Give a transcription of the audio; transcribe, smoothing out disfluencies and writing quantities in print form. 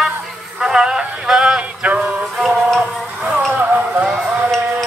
幸い町。